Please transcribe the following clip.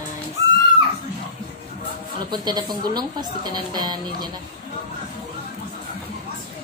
Guys. Walaupun tiada penggulung, pastikan anda ni je lah.